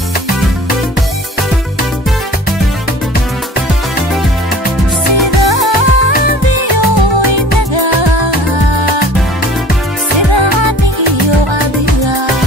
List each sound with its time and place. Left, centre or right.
5.5 s music: right
7.7 s music: right